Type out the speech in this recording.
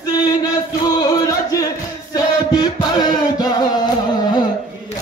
ने सूरज से भी पर्दा।